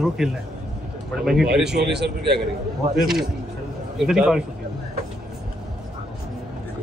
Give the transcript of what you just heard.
जरूर खेलना है, बड़े महंगे। बारिश होगी सर, फिर क्या करेंगे? और फिर इधर ही बारिश होती है।